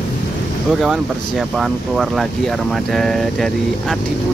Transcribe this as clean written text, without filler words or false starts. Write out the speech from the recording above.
Oke kawan, persiapan keluar lagi armada dari Adiputra.